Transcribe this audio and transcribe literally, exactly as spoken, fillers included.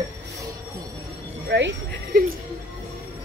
Right?